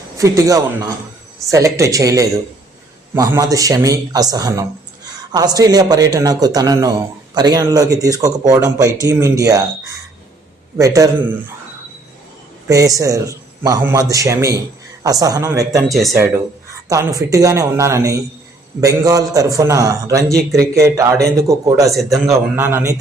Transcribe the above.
ఫిట్గా ఉన్నా సెలెక్ట్ చేయలేదు: మహ్మద్ షమి అసహనం. ఆస్ట్రేలియా పర్యటనకు తనను పరిగణనలోకి తీసుకోకపోవడంపై team India veteran pacer Mohammed Shami అసహనం వ్యక్తం చేశాడు. తాను ఫిట్గానే ఉన్నానని, బెంగాల్ తరఫున రంజీ క్రికెట్ ఆడేందుకు కూడా సిద్ధంగా ఉన్నానని.